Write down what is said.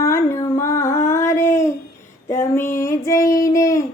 મારે, તમે જઈને.